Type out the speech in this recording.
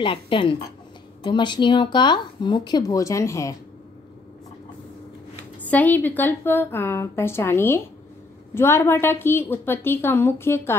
Plankton, जो मछलियों का मुख्य भोजन है। सही विकल्प पहचानिए। ज्वार भाटा की उत्पत्ति का मुख्य